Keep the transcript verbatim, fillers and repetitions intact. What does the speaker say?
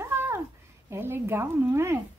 Ah, é legal, não é?